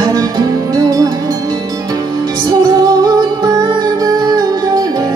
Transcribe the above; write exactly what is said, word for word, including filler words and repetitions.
바람 불어와 서러운 마음을 달래.